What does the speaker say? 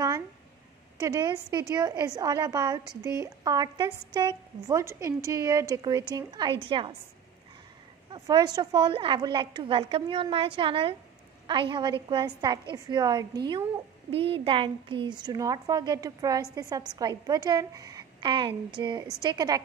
Today's video is all about the artistic wood interior decorating ideas. First of all, I would like to welcome you on my channel. I have a request that if you are newbie, then please do not forget to press the subscribe button and stay connected.